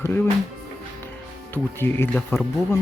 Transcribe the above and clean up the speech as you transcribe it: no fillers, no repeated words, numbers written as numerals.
Гривень. Тут є і для фарбованих.